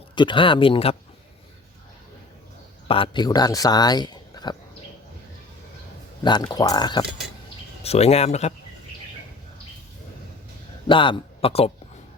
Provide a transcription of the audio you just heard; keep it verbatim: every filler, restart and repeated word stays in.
จุดห้า มิลครับ ปาดผิวด้านซ้ายนะครับ ด้านขวาครับ สวยงามนะครับ ด้ามประกบ